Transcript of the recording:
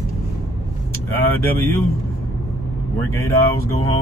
IW, work 8 hours, go home.